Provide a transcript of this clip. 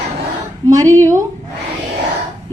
మరియు.